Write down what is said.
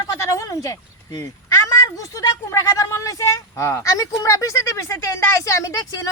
কথাটা শুনুন যে। কি? আমার গুস্তুটা কুমড়া খাবার মন লইছে। হ্যাঁ। আমি কুমড়া বিছাইতে বিছাইতে এন্দা আইছি, আমি দেখছি।